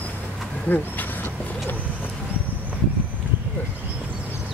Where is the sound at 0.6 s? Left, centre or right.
Left.